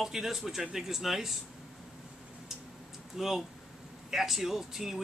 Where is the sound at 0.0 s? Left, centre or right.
Centre.